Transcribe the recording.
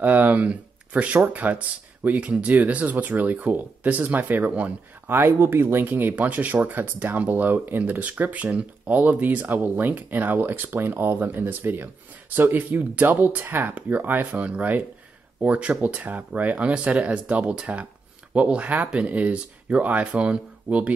For shortcuts, what you can do, this is what's really cool. This is my favorite one. I will be linking a bunch of shortcuts down below in the description. All of these I will link and I will explain all of them in this video. So if you double tap your iPhone, right, or triple tap, right, I'm gonna set it as double tap. What will happen is your iPhone will be